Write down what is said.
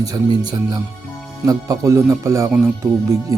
Minsan-minsan lang. Nagpakulo na pala ako ng tubig.